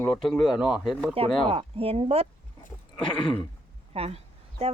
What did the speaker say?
รถเทิงเรือเนาะ เห็นเบิดคู่แนว จ้ะพ่อ เห็นเบิด ค่ะ